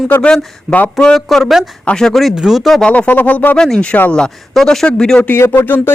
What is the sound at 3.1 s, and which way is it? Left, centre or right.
Speech, left.